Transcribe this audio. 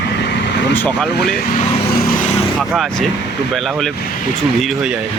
এখন সকাল বলে ফাঁকা আছে, একটু বেলা হলে প্রচুর ভিড় হয়ে যায়।